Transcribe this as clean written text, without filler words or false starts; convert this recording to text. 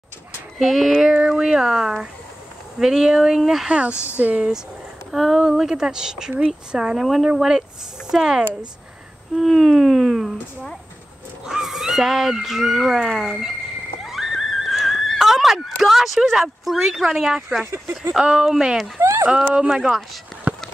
Here we are, videoing the houses. Oh, look at that street sign. I wonder what it says. What? Sedran. Oh my gosh, who's that freak running after us? Oh man. Oh my gosh.